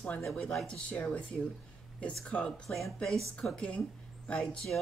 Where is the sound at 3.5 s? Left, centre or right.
Centre.